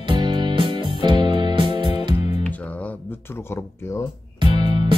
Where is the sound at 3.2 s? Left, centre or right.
Left.